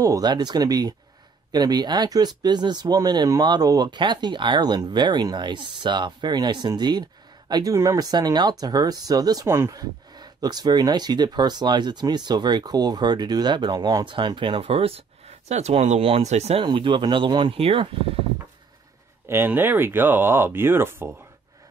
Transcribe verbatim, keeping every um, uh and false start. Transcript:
Oh, that is gonna be gonna be actress, businesswoman, and model Kathy Ireland. Very nice. Uh, very nice indeed. I do remember sending out to her, so this one looks very nice. She did personalize it to me, so very cool of her to do that. Been a long time fan of hers. So that's one of the ones I sent, and we do have another one here. And there we go. Oh, beautiful.